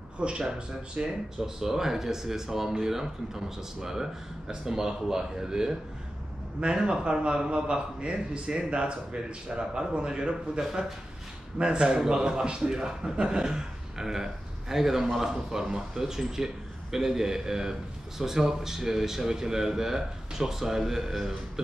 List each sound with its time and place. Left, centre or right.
0.2 s a man's voice: right
10.6 s a man's voice: centre
11.5 s a man's voice: right; by 21.4 s centre